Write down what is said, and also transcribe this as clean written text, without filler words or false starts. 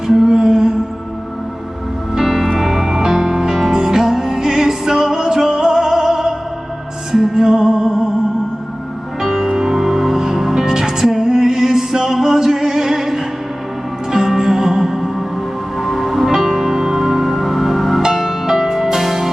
하루에 네가 있어줬으면 곁에 있어준다면.